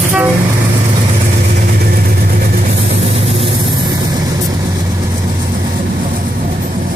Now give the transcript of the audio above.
(no speech)